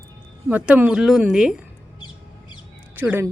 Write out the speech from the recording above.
మొత్తం ముళ్ళు ఉంది చూడండి.